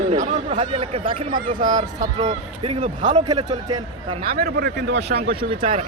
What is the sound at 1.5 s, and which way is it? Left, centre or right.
Speech, right.